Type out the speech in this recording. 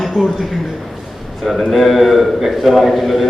വായ്പ കൊടുത്തിട്ടുണ്ട്? സർ, അതിന്റെ വ്യക്തമായിട്ടുള്ളൊരു